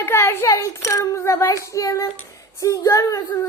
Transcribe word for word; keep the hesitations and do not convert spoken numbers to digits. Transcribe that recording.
Arkadaşlar, ilk sorumuza başlayalım. Siz görmüyorsunuz.